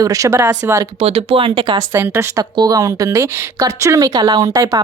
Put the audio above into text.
వృషభ రాశి వారికి పొదుపు అంటే కాస్త ఇంట్రెస్ట్ తక్కువగా ఉంటుంది. ఖర్చులు మీకు అలా ఉంటాయి.